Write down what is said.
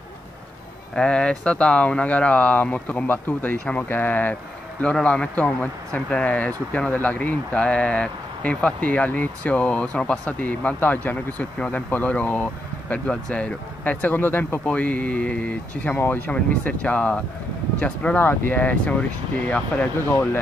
È stata una gara molto combattuta, diciamo che loro la mettono sempre sul piano della grinta e infatti all'inizio sono passati in vantaggio, hanno chiuso il primo tempo loro per 2-0. Nel secondo tempo poi ci siamo, diciamo, il mister ci ha spronati e siamo riusciti a fare due gol.